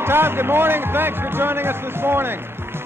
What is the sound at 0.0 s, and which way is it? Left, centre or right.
Speech, right.